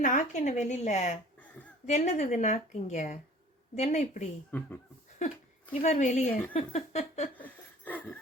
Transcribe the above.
நாக்கு என்ன வெளியில? இது என்னது இது நாக்கு இங்க? இது என்ன இப்படி? இவர் வெளியே.